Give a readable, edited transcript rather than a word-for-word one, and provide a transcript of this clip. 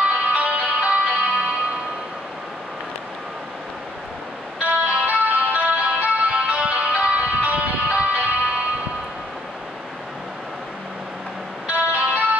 (no speech)